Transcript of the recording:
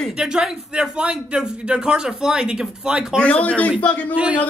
They're driving. They're flying. Their cars are flying. They can fly cars. The only thing fucking moving are